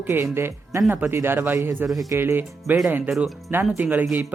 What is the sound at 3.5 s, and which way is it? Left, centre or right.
Speech, right.